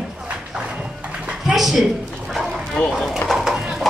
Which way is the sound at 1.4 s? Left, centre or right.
Centre.